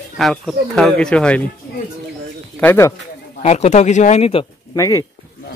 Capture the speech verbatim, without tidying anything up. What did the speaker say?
আর কোথাও কিছু হয়নি, তাই তো? আর কোথাও কিছু হয়নি তো নাকি?